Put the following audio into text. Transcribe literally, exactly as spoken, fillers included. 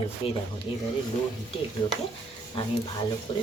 এই দেখো, এবারে লো হিটে এগুলোকে আমি ভালো করে।